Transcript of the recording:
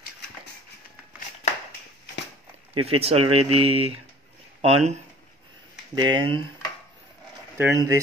If it's already on, then turn this.